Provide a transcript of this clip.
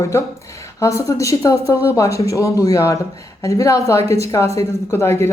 Hastada diş eti hastalığı başlamış, onu da uyardım. Hani biraz daha geç kalsaydınız bu kadar geri